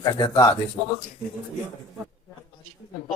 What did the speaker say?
करण्याचा आदेश दिला.